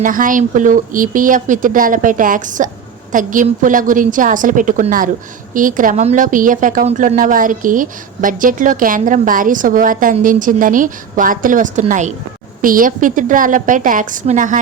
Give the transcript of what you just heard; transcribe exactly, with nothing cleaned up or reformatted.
మినహాయింపులు, EPF విత్డ్రాలపై tax తగ్గింపుల గురించి ఆశలు పెట్టుకున్నారు. ఈ క్రమంలో పీఎఫ్ అకౌంట్లున్న వారికి బడ్జెట్లో కేంద్రం భారీ శుభవార్త అందించిందని వార్తలు వస్తున్నాయి. పీఎఫ్ విత్డ్రాలపై ట్యాక్స్ మినహాయింపు.